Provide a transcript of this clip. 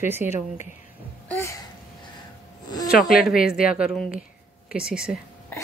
ही रहूंगी, चॉकलेट भेज दिया करूंगी किसी से।